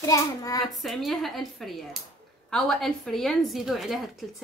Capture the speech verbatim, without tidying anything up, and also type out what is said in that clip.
دراهم. ها تسعمية، ها ألف ريال. ها هو ألف ريال، نزيدو على هاد.